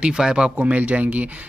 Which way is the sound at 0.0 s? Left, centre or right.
Centre.